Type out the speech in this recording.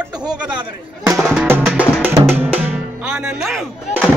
ಹೋಗದಾದರೆ ಆ ನನ್ನ.